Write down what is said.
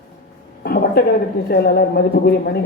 வட்டக்கழகத்தின் செயலாளர் மதிப்புக்குரிய மணி.